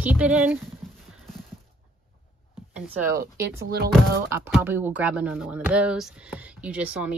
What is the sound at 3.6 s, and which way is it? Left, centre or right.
Speech, right.